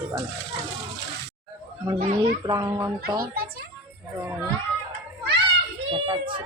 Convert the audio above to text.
মন্দির প্রাঙ্গণটা দেখাচ্ছি।